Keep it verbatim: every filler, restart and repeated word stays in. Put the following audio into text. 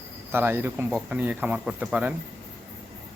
তারা এরকম বকনা নিয়ে খামার করতে পারেন।